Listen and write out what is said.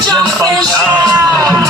Jump and shout.